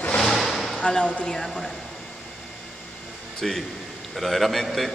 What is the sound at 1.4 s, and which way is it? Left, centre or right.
Speech, centre.